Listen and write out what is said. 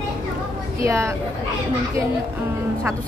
Ya mungkin satu.